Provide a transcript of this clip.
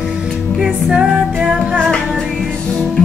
Di setiap hariku.